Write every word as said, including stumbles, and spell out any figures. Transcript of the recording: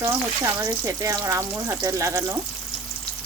হচ্ছে আমাদের খেতে আমার আম্মুর হাতের লাগানো।